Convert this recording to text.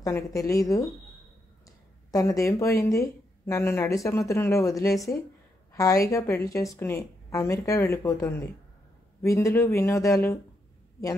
తనకు తెలీదు. తనదేం పోయింది, నన్ను నడి సముద్రంలో వదిలేసి హాయిగా పెళ్లి చేసుకుని అమెరికా వెళ్ళిపోతుంది. విందులు వినోదాలు.